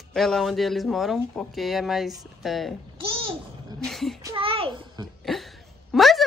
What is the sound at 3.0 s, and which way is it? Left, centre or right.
Babbling, centre.